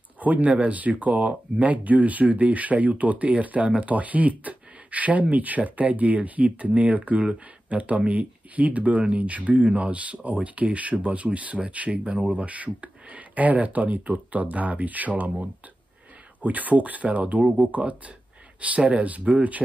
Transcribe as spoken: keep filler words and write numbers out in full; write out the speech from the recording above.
Hogy nevezzük a meggyőződésre jutott értelmet, a hit. Semmit se tegyél hit nélkül, mert ami hitből nincs, bűn az, ahogy később az Új Szövetségben olvassuk. Erre tanította Dávid Salamont, hogy fogd fel a dolgokat, szerezz bölcsességet,